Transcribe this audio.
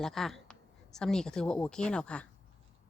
แล้วค่ะ ส่ำนี้ก็ถือว่าโอเคแล้วค่ะ